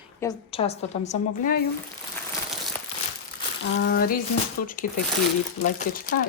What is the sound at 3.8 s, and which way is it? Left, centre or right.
Speech, left.